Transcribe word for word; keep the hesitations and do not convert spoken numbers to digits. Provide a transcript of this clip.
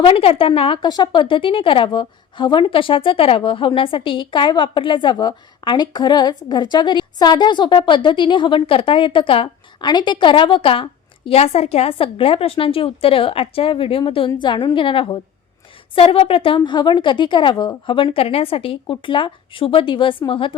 हवन करताना कशा पद्धतीने करावं, हवन कशाचं करावं, हवनासाठी काय वापरलं जावं आणि खरंच घरच्या घरी साध्या सोप्या पद्धतीने हवन करता येतं का आणि ते करावं का, यासारख्या सगळ्या प्रश्नांची उत्तरं आजच्या या व्हिडिओमधून जाणून घेणार आहोत. सर्वप्रथम हवन कधी करावं, हवन करण्यासाठी कुठला शुभ दिवस महत्त्व.